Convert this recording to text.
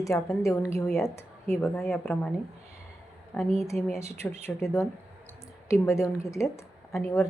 इथे आपण देऊन घेऊयात. हे बघा याप्रमाणे. आणि इथे मी असे छोटे छोटे दोन टिंब देऊन घेतलेत आणि वर.